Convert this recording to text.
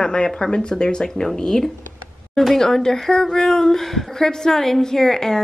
At my apartment, so there's like no need. Moving on to her room. Her crib's not in here, and